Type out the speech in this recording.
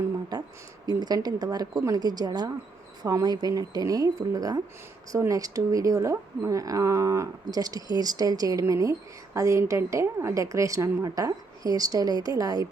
అనమాట. ఎందుకంటే ఇంతవరకు మనకి జడ ఫామ్ అయిపోయినట్టేని ఫుల్గా. సో నెక్స్ట్ వీడియోలో just hair style చేయడమేని, అదేంటంటే డెకరేషన్ అనమాట. హెయిర్ స్టైల్ అయితే ఇలా.